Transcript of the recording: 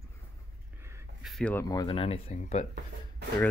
You feel it more than anything, but there